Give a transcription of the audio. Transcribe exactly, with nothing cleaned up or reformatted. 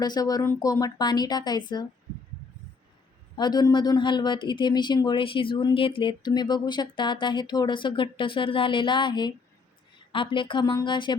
थोडंसं वरून कोमट पाणी टाकायचं. अधूनमधून हलवत इथे मी शिंगोळे शिजवून घेतलेत. तुम्ही बघू शकता आता हे थोडंसं घट्टसर झालेलं आहे. आपले खमंग असे.